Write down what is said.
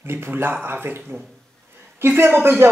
Li pou la avek nou. Kifer mo pe dir